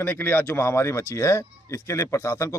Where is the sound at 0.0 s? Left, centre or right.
Left.